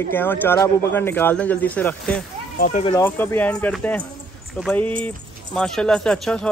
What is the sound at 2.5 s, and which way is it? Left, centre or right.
Speech, left.